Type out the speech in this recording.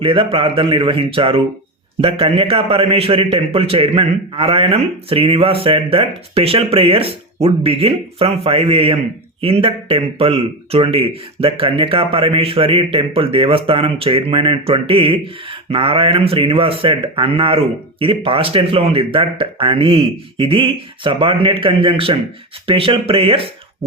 లేదా ప్రార్థనలు నిర్వహించారు. The Kanyaka Parameshwari temple chairman Narayanam Srinivas said that special prayers would begin from 5 AM in the temple. చూడండి, the Kanyaka Parameshwari temple Devasthanam chairman అయినటువంటి నారాయణం Srinivas said అన్నారు. ఇది past టెన్స్లో ఉంది. దట్ అని, ఇది subordinate conjunction. Special prayers.